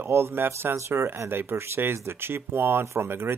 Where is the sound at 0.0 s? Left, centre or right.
Right.